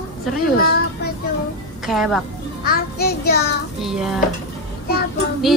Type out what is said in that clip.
Serius? Apa tuh? Kebab. Iya. Nih.